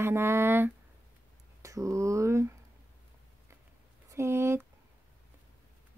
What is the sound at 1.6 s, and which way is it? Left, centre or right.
Speech, right.